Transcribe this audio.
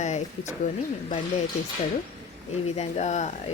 ఎక్కించుకొని బండి అయితే ఇస్తాడు. ఈ విధంగా.